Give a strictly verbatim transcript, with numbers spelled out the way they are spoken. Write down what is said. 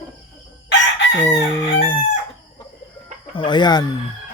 So, oh, ayan.